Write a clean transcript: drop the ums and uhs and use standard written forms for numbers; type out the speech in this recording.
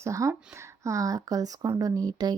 ಸಹ ಕಲಿಸ್ಕೊಂಡು ನೀಟಾಗಿ.